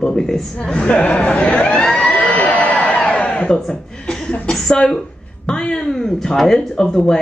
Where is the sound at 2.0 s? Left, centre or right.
Left.